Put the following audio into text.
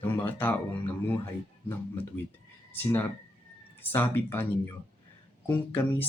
Ng mga taong namuhay ng matuwid. Sinasabi pa ninyo, "Kung kami